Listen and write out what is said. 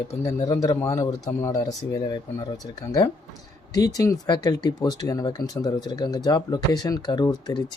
இங்கே நிரந்தரமான ஒரு தமிழ்நாடு அரசு வேலை வாய்ப்பு அறிவிச்சிருக்காங்க. டீச்சிங் ஃபேக்கல்ட்டி போஸ்ட்டுக்கான வேகன்சி வந்து அறிவிச்சிருக்காங்க. Job location Karur, Trichy.